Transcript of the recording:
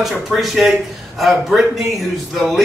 Appreciate Brittany, who's the